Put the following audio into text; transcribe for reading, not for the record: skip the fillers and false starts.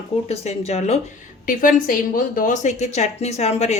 கூட்டு செஞ்சாலும் டிஃபன் செய்யும்போது தோசைக்கு சட்னி சாம்பார்.